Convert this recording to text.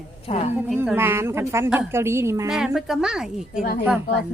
ค่ะ เห็นเกาหลี มานคันฟันเห็นเกาหลีนี่มา แม่เพิ่นก็มาอีกเด้ความฝัน